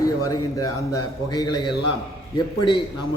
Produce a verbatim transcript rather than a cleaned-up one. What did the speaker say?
வருகின்ற அந்த புகைகளை எல்லாம் எப்படி நாம்.